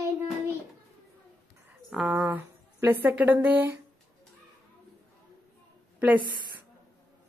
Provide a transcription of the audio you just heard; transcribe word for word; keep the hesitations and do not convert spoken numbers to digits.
Plus ఎక్కడుంది? Plus.